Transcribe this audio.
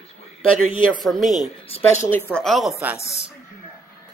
Better year for me, especially for all of us.